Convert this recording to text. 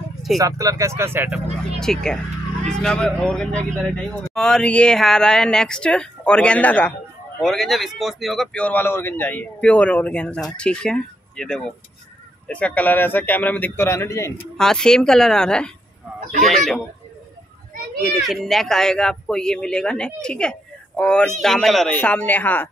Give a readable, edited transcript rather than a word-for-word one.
ठीक। 7 कलर का इसका सेट है पूरा। ठीक है। इसमें अब ऑर्गेंजा की तरह चाहिए। और ये आ रहा है नेक्स्ट ऑर्गेन्जा का। ऑर्गेंजा विस्कोस नहीं होगा, प्योर वाला ऑर्गेंजा ही है। प्योर ऑर्गेन्जा, ठीक है। ये देखो इसका कलर ऐसा कैमरे में दिख तो रहा है ना डिजाइन। हाँ सेम कलर आ रहा है। हाँ, डिजाइन देखो। ये देखिए नेक आएगा आपको, ये मिलेगा नेक, ठीक है। और दामन सामने, हाँ।